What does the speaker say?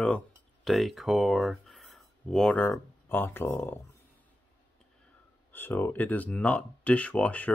Dacor water bottle. So it is not dishwasher